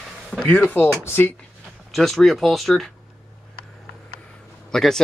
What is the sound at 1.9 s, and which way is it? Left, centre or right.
Speech, centre.